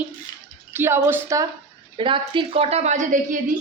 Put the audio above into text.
কি অবস্থা, রাত্রির কটা বাজে দেখিয়ে দিই।